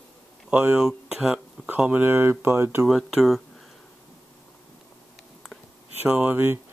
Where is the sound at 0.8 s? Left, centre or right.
Centre.